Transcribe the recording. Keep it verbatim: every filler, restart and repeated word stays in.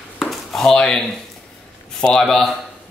High in fiber.